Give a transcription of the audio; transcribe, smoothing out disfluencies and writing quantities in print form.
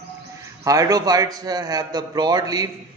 Hydrophytes have the broad leaf.